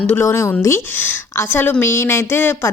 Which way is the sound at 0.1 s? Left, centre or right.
Left.